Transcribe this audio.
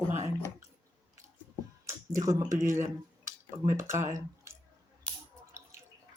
Kumain. Hindi ko mapigilan pag may pagkain.